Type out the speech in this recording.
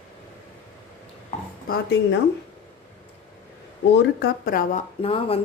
பார்த்திங்கன்னா 1 கப் ரவா. நான் வந்து